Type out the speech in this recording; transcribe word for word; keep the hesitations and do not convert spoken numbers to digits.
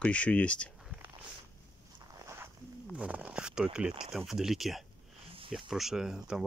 Еще есть. В той клетке, там вдалеке. Я в прошлое, там.